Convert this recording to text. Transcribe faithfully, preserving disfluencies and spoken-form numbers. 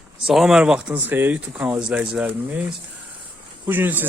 Salam, hər vaxtınız xeyir YouTube kanalı izləyicilərimiz. Bu gün sizə